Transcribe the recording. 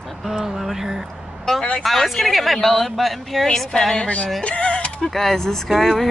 Oh, that would hurt. Oh, I was gonna get my belly button pierced, but I never got it. Guys, this guy over here.